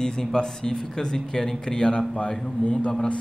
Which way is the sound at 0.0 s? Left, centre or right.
Centre.